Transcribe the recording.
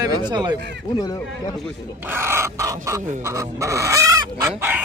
উনি হলো। হ্যাঁ।